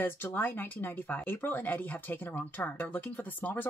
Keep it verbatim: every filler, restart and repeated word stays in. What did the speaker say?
It's July nineteen ninety-five. April and Eddie have taken a wrong turn. They're looking for the small resort.